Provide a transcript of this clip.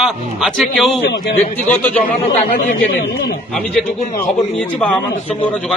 আছে কেউ ব্যক্তিগত জমানো টাকা দিয়ে কেনেনি। আমি যেটুকু খবর নিয়েছি বা আমাদের সঙ্গে ওরা যোগাযোগ।